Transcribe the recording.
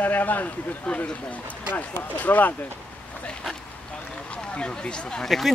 Andare avanti per correre bene. Dai, forza, provate. Io l'ho visto fare. E quindi.